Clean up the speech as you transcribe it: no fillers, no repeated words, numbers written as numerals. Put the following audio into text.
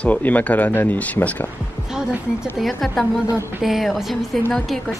そう、今から何しますか？そうですね、ちょっと館戻ってお三味線のお稽古。